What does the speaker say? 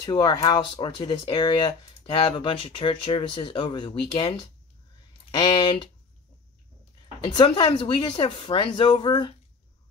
To our house or to this area to have a bunch of church services over the weekend. And sometimes we just have friends over.